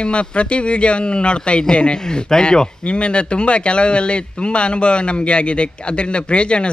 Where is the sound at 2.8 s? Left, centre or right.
Left.